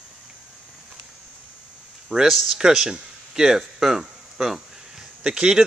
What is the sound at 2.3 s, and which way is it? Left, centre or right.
Speech, centre.